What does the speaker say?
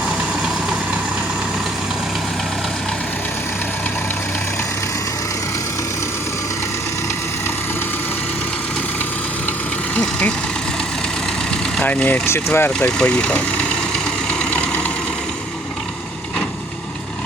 А ні, четвертий поїхав.